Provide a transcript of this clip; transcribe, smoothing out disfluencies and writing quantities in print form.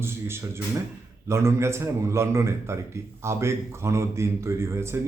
চিকিৎসার জন্য লন্ডন গেছেন এবং লন্ডনে তার একটি আবেগ ঘন দিন তৈরি হয়েছে।